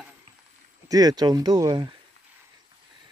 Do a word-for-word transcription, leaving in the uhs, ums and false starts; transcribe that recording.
Tia trồng tu à.